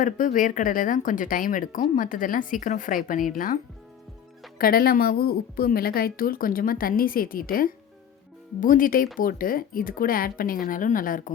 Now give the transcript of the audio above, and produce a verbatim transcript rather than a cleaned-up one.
பருப்பு வேர்க்கடலை தான் கொஞ்சம் டைம் எடுக்கும், மற்றதெல்லாம் சீக்கிரம் ஃப்ரை பண்ணிடலாம். கடலை மாவு, உப்பு, மிளகாய்த்தூள், கொஞ்சமாக தண்ணி சேர்த்திட்டு பூந்தி டைப் போட்டு இது கூட ஆட் பண்ணிங்கனாலும் நல்லாயிருக்கும்.